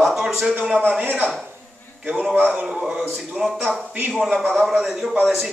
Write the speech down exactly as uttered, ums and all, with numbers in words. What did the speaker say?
Va a torcer de una manera que uno va, si tú no estás fijo en la palabra de Dios, va a decir,